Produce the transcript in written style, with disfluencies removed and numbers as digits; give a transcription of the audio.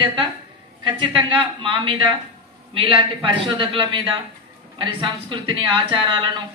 ఖచ్చితంగా మా మీద, మీలాంటి పరిశోధకుల మీద, మరి సంస్కృతిని ఆచారాలను.